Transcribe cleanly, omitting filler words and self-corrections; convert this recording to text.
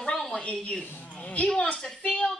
Aroma in you. He wants to fill